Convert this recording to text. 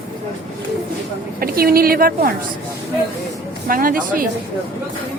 এটা কি Unilever ponds? Bangladeshi?